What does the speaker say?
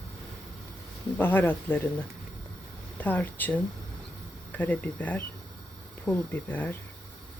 Baharatlarını: tarçın, karabiber, pul biber.